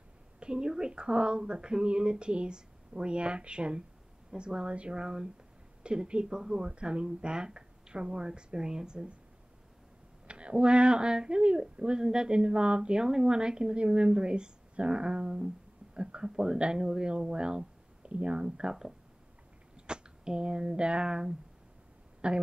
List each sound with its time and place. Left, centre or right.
0.4 s speech: right
10.2 s speech: right
22.2 s speech: right